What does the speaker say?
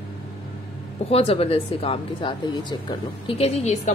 बहुत जबरदस्त से काम के साथ है, ये चेक कर लो, ठीक है जी। ये इसका।